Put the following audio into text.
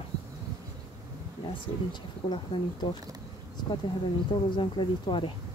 Ia să vedem ce ai făcut la hrănitor. Scoate hrănitorul, dăm clăditoare.